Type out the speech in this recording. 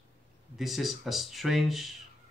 This is a strange